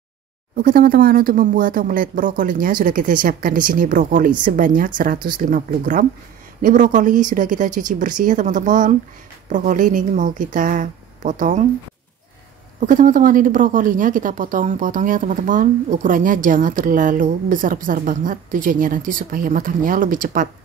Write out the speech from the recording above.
Oke teman-teman, untuk membuat omelet brokolinya sudah kita siapkan di sini brokoli sebanyak 150 gram. Ini brokoli sudah kita cuci bersih ya teman-teman. Brokoli ini mau kita potong. Oke teman-teman, ini brokolinya kita potong-potong ya teman-teman. Ukurannya jangan terlalu besar-besar banget, tujuannya nanti supaya matangnya lebih cepat.